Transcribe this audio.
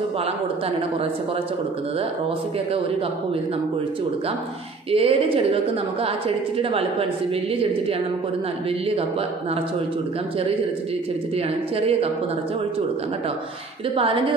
വളം കൊടുത്താണ് കുറച്ച് കുറച്ച് കൊടുക്കുന്നത്. റോസയ്ക്കൊക്കെ ഒരു കപ്പ് വീതം നമുക്ക് ഒഴിച്ചു കൊടുക്കാം. ഏത് ചെടികൾക്കും നമുക്ക് ആ ചെടിച്ചട്ടിയുടെ വലുപ്പം അനുസരിച്ച്, വലിയ ചെടിച്ചട്ടിയാണെങ്കിൽ നമുക്കൊരു വലിയ കപ്പ് നിറച്ച് ഒഴിച്ചു കൊടുക്കാം. ചെറിയ ചെടിച്ചട്ടിയാണെങ്കിൽ ചെറിയ കപ്പ് നിറച്ച് ഒഴിച്ചു കൊടുക്കാം കേട്ടോ. ഇത് 15